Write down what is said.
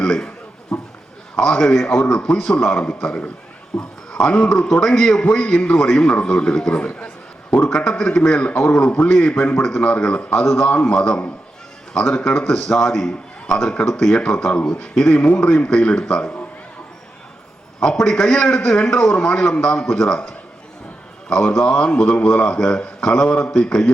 இல்லை. ஆகவே அவர்கள் பொய் சொல்ல ஆரம்பித்தார்கள். அன்று தொடங்கிய பொய் இன்று வரையும் நடந்து கொண்டிருக்கிறது. ஒரு கட்டத்திற்கு மேல் அவர்கள் ஒரு புள்ளியை பயன்படுத்தினார்கள், அதுதான் மதம். அதற்கடுத்து ஜாதி, அதற்கடுத்து ஏற்றத்தாழ்வு. இதை மூன்றையும் கையில் எடுத்தார்கள். அப்படி கையில் எடுத்து வென்ற ஒரு மாநிலம் தான் குஜராத். அவர்தான் முதல் முதலாக கலவரத்தை கையில்.